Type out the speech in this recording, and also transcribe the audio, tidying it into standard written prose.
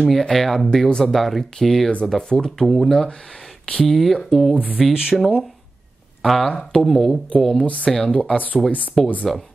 É a deusa da riqueza, da fortuna, que o Vishnu a tomou como sendo a sua esposa.